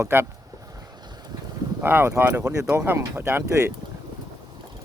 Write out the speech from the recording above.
กัด ว้าว ถอด เดี๋ยวฝนจะตกค่ำ อาจารย์จุ้ย